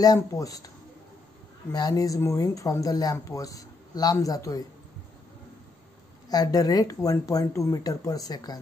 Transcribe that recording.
Lamp post. Man is moving from the lamp post, लांब जातोय, at the rate 1.2 meter per second.